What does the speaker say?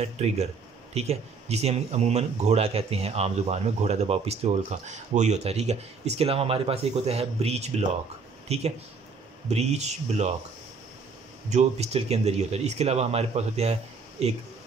Trigger, ठीक है, जिसे हम अमूमन घोड़ा कहते हैं आम ज़ुबान में, घोड़ा दबाव पिस्तौल का, वही होता है, ठीक है। इसके अलावा हमारे पास एक होता है ब्रीच ब्लॉक, ठीक है, ब्रीच ब्लॉक जो पिस्टल के अंदर ही होता है। इसके अलावा हमारे पास होता है एक